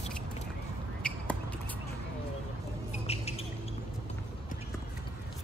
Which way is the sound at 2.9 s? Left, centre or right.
Left.